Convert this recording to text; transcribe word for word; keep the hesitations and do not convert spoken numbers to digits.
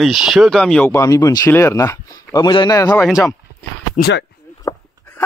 नैसो गामियाव बामि बोनसैलाय आरोना। मोजाङै नायना थाबाय हेनसाम मिथिबाय।